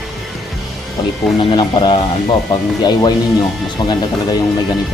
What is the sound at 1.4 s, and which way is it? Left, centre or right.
Speech, centre.